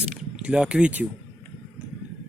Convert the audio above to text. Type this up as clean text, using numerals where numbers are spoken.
Для квітів.